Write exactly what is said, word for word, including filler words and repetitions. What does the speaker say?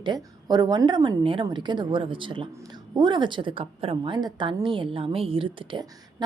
ஒரு ஒன்றரை மணி நேரம் வரைக்கும் இதை ஊற வச்சிடலாம். ஊற வச்சதுக்கப்புறமா இந்த தண்ணி எல்லாமே இருத்துட்டு.